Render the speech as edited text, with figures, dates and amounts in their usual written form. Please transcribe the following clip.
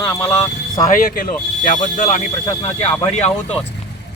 आम्हाला सहाय्य केलं, त्याबद्दल आम्ही प्रशासनाचे आभारी आहोतच.